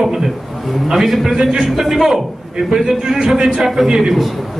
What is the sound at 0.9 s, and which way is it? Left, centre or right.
A man's voice, centre.